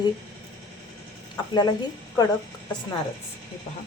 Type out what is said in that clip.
आपल्याला ही कडक असणारच. हे पहा.